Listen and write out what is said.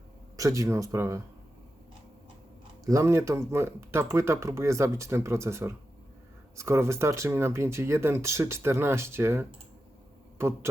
Przedziwną sprawę. Dla mnie to ta płyta próbuje zabić ten procesor. Skoro wystarczy mi napięcie 1,314 podczas